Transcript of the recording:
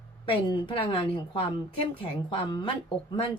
เป็นพลังงานแห่งความเข้มแข็งความมั่นอกมั่น